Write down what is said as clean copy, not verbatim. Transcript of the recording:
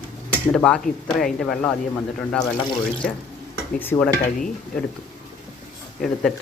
എന്നിട്ട് ബാക്കി ഇത്രയും അതിന്റെ വെള്ളം അധികം വന്നിട്ടുണ്ട്. ആ വെള്ളം കൂടെ ഒഴിച്ച് മിക്സി കൂടെ കഴുകി എടുത്തു. എടുത്തിട്ട്.